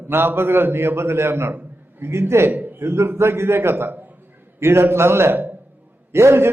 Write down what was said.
నా అబ్బది కాదు నీ అబ్బదిలే అన్నాడు. ఇంక ఇంతే, ఎదురుతాకి ఇదే కథ. ఈడట్లా అనలే. ఏం.